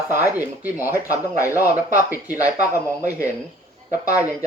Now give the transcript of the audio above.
ซ้ายดิเมื่อกี้หมอให้ทำตั้งหลายรอบแล้วป้าปิดทีไรป้าก็มองไม่เห็น แล้วป้ายังจะ